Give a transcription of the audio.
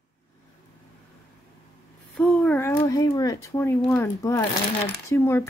4. Oh, hey, we're at 21, but I have two more.